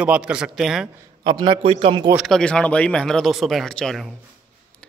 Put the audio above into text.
बात कर सकते हैं। अपना कोई कम कॉस्ट का किसान भाई महिंद्रा 265 चाह रहे हो।